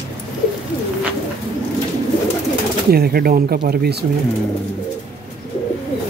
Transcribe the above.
ये देखिए डॉन का पर भी इसमें।